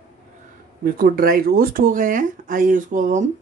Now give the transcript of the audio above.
बिल्कुल dry roast हो गए हैं। आइए इसको अब हम